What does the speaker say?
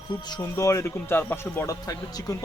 খুব সুন্দর এরকম চারপাশে বর্ডার থাকবে, চিকন।